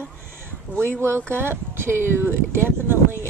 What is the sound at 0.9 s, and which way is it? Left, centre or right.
Speech, right.